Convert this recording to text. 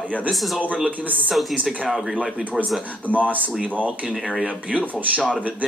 Yeah, this is overlooking, this is southeast of Calgary, likely towards the Mossleigh, Vulcan area. Beautiful shot of it there.